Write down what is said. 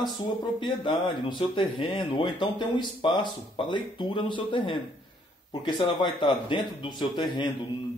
Na sua propriedade, no seu terreno, ou então tem um espaço para leitura no seu terreno. Porque se ela vai estar dentro do seu terreno,